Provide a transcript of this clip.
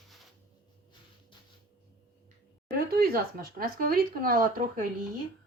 Приготую засмажку. На сковорідку налила трохи олії.